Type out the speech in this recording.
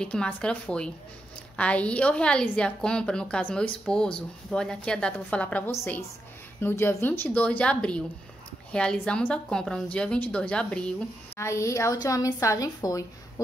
Que máscara foi. Aí eu realizei a compra, no caso meu esposo, vou olhar aqui a data, vou falar pra vocês. No dia 22 de abril. Realizamos a compra no dia 22 de abril. Aí a última mensagem foi: